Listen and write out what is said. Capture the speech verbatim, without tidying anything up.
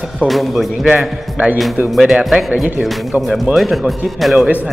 Forum vừa diễn ra, đại diện từ MediaTek đã giới thiệu những công nghệ mới trên con chip Helio X hai.